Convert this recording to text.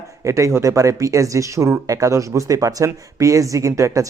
এটাই হতে পারে পিএসজি শুরুর একাদশ। বুঝতেই পারছেন, পিএসজি কিন্তু একটা